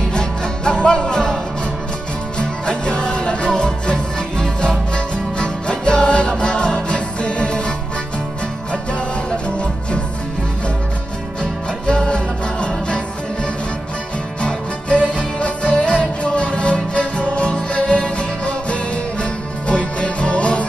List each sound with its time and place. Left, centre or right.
0.1 s music: left
9.3 s music: left
11.8 s music: left
14.4 s music: left